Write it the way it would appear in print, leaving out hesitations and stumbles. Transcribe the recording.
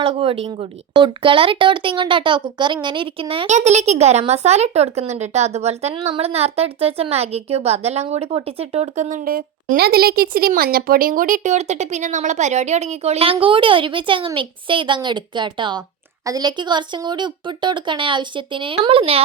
മുളക് പൊടിയും കൂടി. ഫുഡ് കളർ ഇട്ട് കൊടുത്തേം കൊണ്ടാട്ടോ കുക്കർ ഇങ്ങനെ ഇരിക്കുന്നത്. അതിലേക്ക് ഗരം മസാല ഇട്ട് കൊടുക്കുന്നുണ്ട് കേട്ടോ. അതുപോലെ തന്നെ നമ്മൾ നേരത്തെ എടുത്തു വെച്ച മാഗി ക്യൂബ് അതെല്ലാം കൂടി പൊട്ടിച്ചിട്ട് കൊടുക്കുന്നുണ്ട്. പിന്നെ അതിലേക്ക് ഇച്ചിരി മഞ്ഞപ്പൊടിയും കൂടി ഇട്ട് കൊടുത്തിട്ട് പിന്നെ നമ്മളെ പരിപാടി തുടങ്ങിക്കോളി. എല്ലാം കൂടി ഒരുമിച്ച് അങ്ങ് മിക്സ് ചെയ്ത് അങ്ങ് എടുക്കുക കേട്ടോ. അതിലേക്ക് കുറച്ചും കൂടി ഉപ്പിട്ട് കൊടുക്കണേ ആവശ്യത്തിന്. നമ്മൾ